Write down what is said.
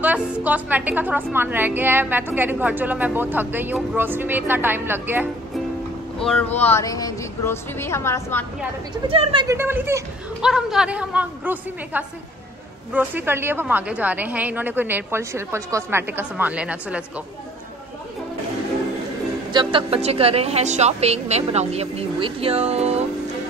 बस कॉस्मेटिक का थोड़ा सामान रह गया है। मैं तो कह रही हूँ घर चलो, मैं बहुत थक गई हूँ, ग्रोसरी में इतना टाइम लग गया है। और वो आ रहे हैं जी, ग्रोसरी भी हमारा सामान भी आ रहा है पीछे पीछे, और मैं गिरने वाली थी। और हम जा रहे हैं, हम ग्रोसरी में से ग्रोसरी कर लिए, अब हम आगे जा रहे हैं। इन्होंने कोई nail polish shell polish cosmetic का सामान लेना, so let's go. जब तक बच्चे कर रहे हैं शॉपिंग, मैं बनाऊंगी अपनी वीडियो।